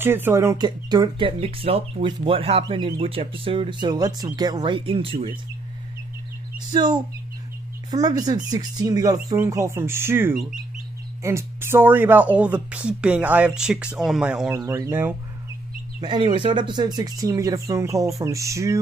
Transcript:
It so I don't get mixed up with what happened in which episode. So let's get right into it. So, from episode 16, we got a phone call from Shuu. And sorry about all the peeping, I have chicks on my arm right now. But anyway, so at episode 16, we get a phone call from Shuu.